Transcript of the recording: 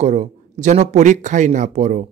করো, যেন পরীক্ষায় না পড়ো।